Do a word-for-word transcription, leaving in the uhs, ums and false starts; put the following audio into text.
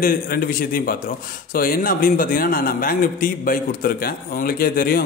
ரெண்டு விஷயத்தையும் பார்த்துருவோம். ஸோ என்ன அப்படின்னு பார்த்தீங்கன்னா, நான் நான் bank Nifty by கொடுத்துருக்கேன். உங்களுக்கே தெரியும்.